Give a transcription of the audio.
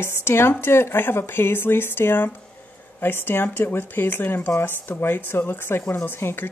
I stamped it. I have a paisley stamp. I stamped it with paisley and embossed the white so it looks like one of those